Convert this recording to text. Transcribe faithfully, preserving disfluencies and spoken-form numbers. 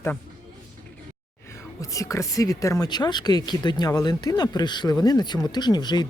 Оці красиві термочашки, які до Дня Валентина прийшли, вони на цьому тижні вже йдуть.